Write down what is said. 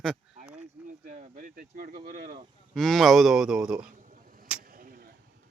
ಬರೀ ಟಚ್ ಮಾಡ್ಕೊ ಬರೋರು. ಹ್ಞೂ, ಹೌದು ಹೌದು ಹೌದು.